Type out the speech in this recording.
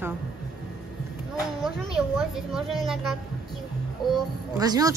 Ну, можем его здесь, можем виноград. Возьми лучше.